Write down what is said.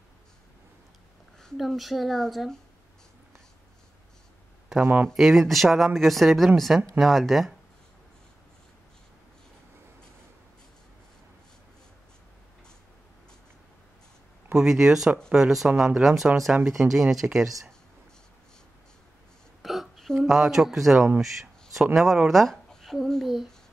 Şuradan bir şeyler alacağım. Tamam. Evi dışarıdan bir gösterebilir misin? Ne halde? Bu videoyu böyle sonlandıralım. Sonra sen bitince yine çekeriz. Zombi. Aa, çok güzel olmuş. Ne var orada? Zombi.